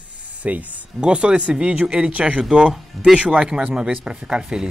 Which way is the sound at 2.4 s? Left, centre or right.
Centre.